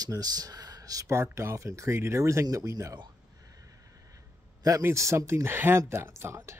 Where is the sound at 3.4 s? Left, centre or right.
Right.